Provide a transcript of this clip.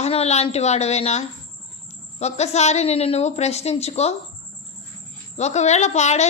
వాహనం లాంటి వాడవేనా? ఒక్కసారి నిన్ను నువ్వు ప్రశ్నించుకో. ఒకవేళ పాడై.